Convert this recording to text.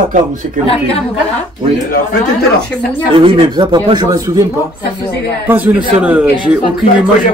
La cave où c'est qu'elle était. La cave, voilà. Oui. La fête était là. Et oui, mais ça, papa, je m'en souviens pas. Ça faisait Pas une seule, j'ai aucune image.